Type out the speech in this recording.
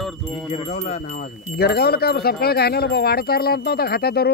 गिरगावला का सकाळी गाण्याला वाढतारला नव्हता खाता धरून.